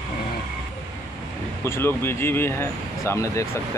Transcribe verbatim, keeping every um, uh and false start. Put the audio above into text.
कुछ लोग बिजी भी हैं, सामने देख सकते।